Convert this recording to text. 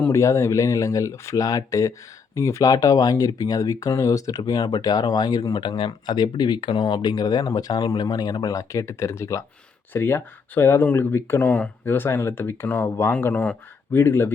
முடியாத விளைநிலங்கள், ஃப்ளாட்டு, நீங்கள் ஃப்ளாட்டாக வாங்கியிருப்பீங்க, அதை விற்கணும்னு யோசிச்சுட்ருப்பீங்க. பட் யாரும் வாங்கியிருக்க மாட்டாங்க. அது எப்படி விற்கணும் அப்படிங்கிறத நம்ம சேனல் மூலிமா நீங்கள் என்ன பண்ணலாம், கேட்டு தெரிஞ்சுக்கலாம். சரியா? ஸோ ஏதாவது உங்களுக்கு விற்கணும், விவசாய நிலத்தை விற்கணும், வாங்கணும், வீடுகளை.